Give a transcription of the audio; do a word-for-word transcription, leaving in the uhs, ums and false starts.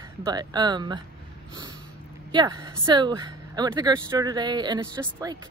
But um, yeah, so I went to the grocery store today and it's just like